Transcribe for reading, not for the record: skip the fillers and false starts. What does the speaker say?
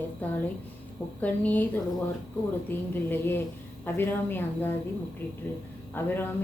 சேர்த்தாளை முக்கண்ணியைத் தொழுவார்க்கு ஒரு தீங்கில்லையே. அபிராமி அந்தாதி முற்றிற்று. அபிராமி.